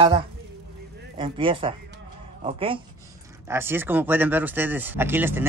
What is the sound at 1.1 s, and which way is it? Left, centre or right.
Speech, centre.